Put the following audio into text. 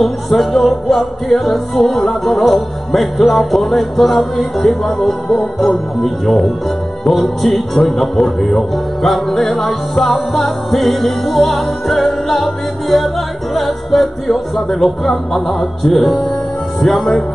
Un señor cualquiera es un ladrón, mezclado con el trabique y balón con la millón. Don Chicho y Napoleón, Carnera y San Martín, igual que la viviera irrespetuosa de los cambalaches. Se ha